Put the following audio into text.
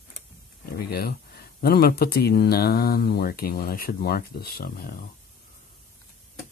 There we go. Then I'm going to put the non-working one. I should mark this somehow.